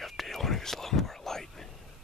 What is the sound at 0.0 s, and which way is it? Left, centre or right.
Whispering, centre.